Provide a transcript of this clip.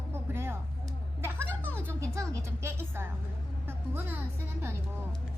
그래요. 근데 화장품은 좀 괜찮은 게 좀 꽤 있어요. 그거는 쓰는 편이고.